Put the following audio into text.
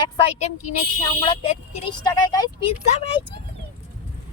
Item কিনেছি আমরা 33 টাকায় গাইস, পিৎজা পেয়েছি।